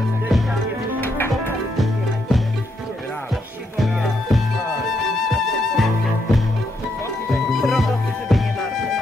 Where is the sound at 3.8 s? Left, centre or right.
Centre.